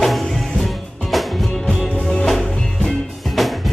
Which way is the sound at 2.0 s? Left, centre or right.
Centre.